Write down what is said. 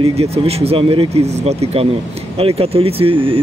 Religie, co wyszły z Ameryki, z Watykanu, ale katolicy.